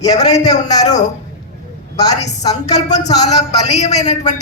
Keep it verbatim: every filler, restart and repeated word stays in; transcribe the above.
ఎవరైతే ఉన్నారో వారి సంకల్పం చాలా బలీయమైనటువంటి.